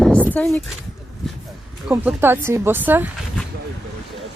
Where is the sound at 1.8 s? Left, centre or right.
Centre.